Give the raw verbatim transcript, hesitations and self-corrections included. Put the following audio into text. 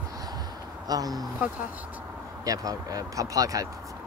Um, Podcast. Yeah, pod, uh, podcast.